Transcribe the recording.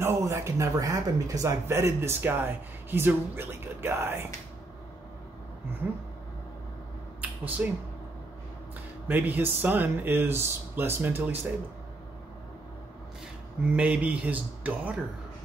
No, that could never happen because I vetted this guy. He's a really good guy. We'll see. Maybe his son is less mentally stable. Maybe his daughter.